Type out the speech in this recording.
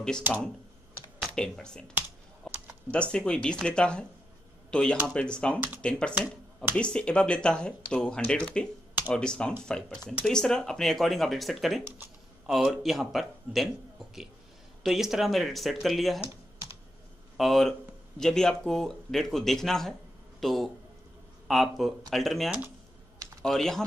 Discount 10%। 10 से कोई 20 लेता है तो यहाँ पर डिस्काउंट 10% और 20 से एबव लेता है तो 100 रुपये और डिस्काउंट 5%। तो इस तरह अपने अकॉर्डिंग आप रेट सेट करें और यहाँ पर then okay. तो इस तरह मैंने रेट सेट कर लिया है और जब भी आपको रेट को देखना है तो आप अल्टर में आएँ और यहाँ।